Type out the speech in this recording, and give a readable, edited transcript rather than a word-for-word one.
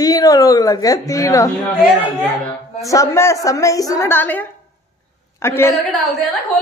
तीनों लोग लग गए, तीनों। सब में ईशू ने डाले हैं अकेले। करके डाल दिया ना, खोल।